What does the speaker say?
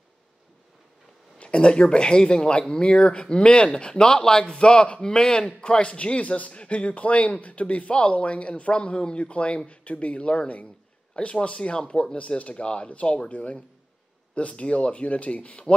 And that you're behaving like mere men, not like the man Christ Jesus, who you claim to be following and from whom you claim to be learning. I just want to see how important this is to God. It's all we're doing, this deal of unity.